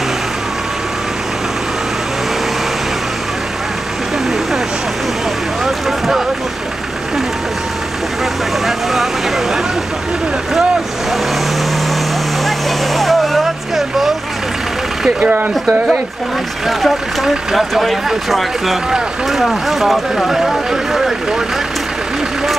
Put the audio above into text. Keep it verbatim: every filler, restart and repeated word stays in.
Get your hands dirty. You have to wait for the tractor.